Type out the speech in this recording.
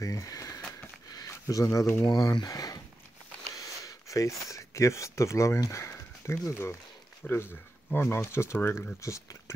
See, there's another one. Faith, Gift of Loving. I think this is a, what is this? Oh no, it's just a regular, just.